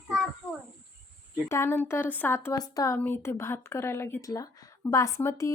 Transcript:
त्यानंतर 7 वाजता मी इथे भात करायला घेतला. बासमती.